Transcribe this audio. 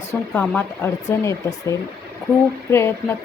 कामात अडचण येत असेल, खूप प्रयत्न.